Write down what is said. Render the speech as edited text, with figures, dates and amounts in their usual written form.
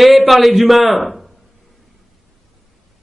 Par les humains.